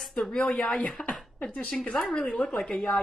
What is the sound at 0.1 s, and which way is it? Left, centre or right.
Speech, centre.